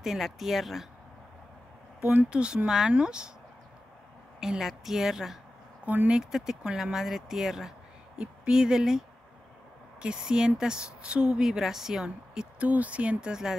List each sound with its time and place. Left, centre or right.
0.0 s a woman's voice: centre
2.1 s a woman's voice: centre
4.4 s a woman's voice: centre
5.9 s speech: right
6.1 s a woman's voice: centre
10.0 s a woman's voice: centre
12.6 s speech: right